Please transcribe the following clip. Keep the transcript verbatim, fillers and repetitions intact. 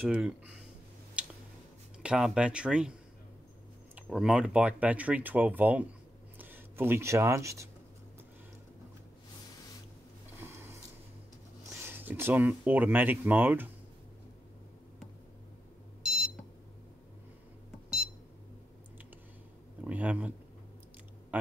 To car battery or a motorbike battery, twelve volt, fully charged. It's on automatic mode. There we have it.